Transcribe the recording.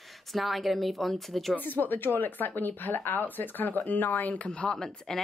So now I'm going to move on to the drawer. This is what the drawer looks like when you pull it out. So it's kind of got 9 compartments in it.